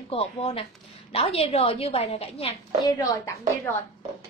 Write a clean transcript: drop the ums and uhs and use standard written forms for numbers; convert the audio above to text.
Cột vô nè. Đó, dây rời như vậy nè cả nhà. Dây rời, tặng dây rời.